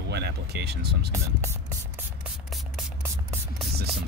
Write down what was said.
Wet application, so I'm just gonna, this is some